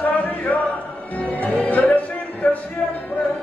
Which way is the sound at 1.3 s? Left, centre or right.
Left.